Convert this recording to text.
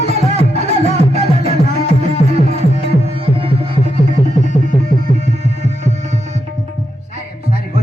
Sorry, sorry.